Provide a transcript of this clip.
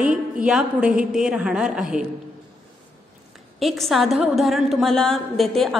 यापुढेही ते राहणार आहे. एक साधं उदाहरण तुम्हाला देते.